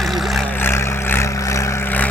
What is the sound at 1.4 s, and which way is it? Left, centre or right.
Vehicle, left.